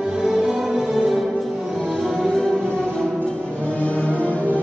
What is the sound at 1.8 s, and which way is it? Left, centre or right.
Music, centre.